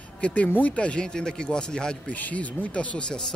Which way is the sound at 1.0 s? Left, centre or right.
Centre.